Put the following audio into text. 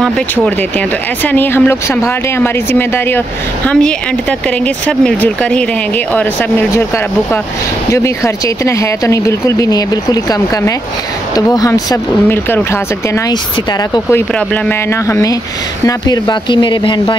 वहाँ पे छोड़ देते हैं। तो ऐसा नहीं है, हम लोग संभाल रहे हैं, हमारी ज़िम्मेदारी, और हम ये एंड तक करेंगे, सब मिलजुल कर ही रहेंगे और सब मिलजुल कर अब्बू का जो भी खर्च है, इतना है तो नहीं, बिल्कुल भी नहीं है, बिल्कुल ही कम कम है, तो वो हम सब मिलकर उठा सकते हैं। ना ही सितारा को कोई प्रॉब्लम है, ना हमें, ना फिर बाकी मेरे बहन भाई।